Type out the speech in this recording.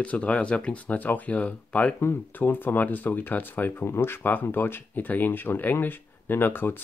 4:3, also ihr habt links und rechts auch hier Balken. Tonformat ist Digital 2.0, Sprachen Deutsch, Italienisch und Englisch. Nennercode.